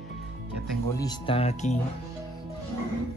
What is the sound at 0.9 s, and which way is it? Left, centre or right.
Speech, centre.